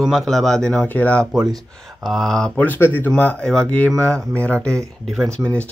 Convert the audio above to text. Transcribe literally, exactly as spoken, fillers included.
ලබා දෙනවා කියලා පොලිස් පොලිස්පතිතුමා, ඒ වගේම මේ රටේ ඩිෆෙන්ස් මිනිස්ටර්.